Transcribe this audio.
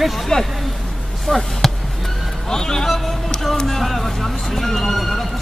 Geç İsmail. İsmail. Aslında bomboş alan ya. Bak yanlış yere gidiyorsun.